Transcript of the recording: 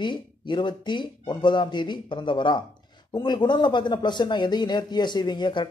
29ஆம் தேதி பிறந்தவரா? உங்கள் குணங்களில் பார்த்தீங்கன்னா ப்ளஸ் என்ன, எதையும் நேர்த்தியாக செய்வீங்க, கரெக்டாக.